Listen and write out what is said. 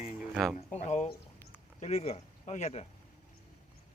ครับ ของเขาจะลึกอ่ะเขาเฮ็ดอ่ะ